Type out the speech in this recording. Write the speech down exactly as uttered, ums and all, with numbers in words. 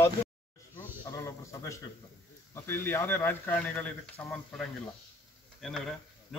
ಅದರಲ್ಲೊಬ್ಬರು ಸದಸ್ಯರು ಇರ್ತಾರೆ. ಮತ್ತು ಇಲ್ಲಿ ಯಾವುದೇ ರಾಜಕಾರಣಿಗಳು ಇದಕ್ಕೆ ಸಂಬಂಧಪಡಂಗಿಲ್ಲ. ಏನಂದ್ರೆ.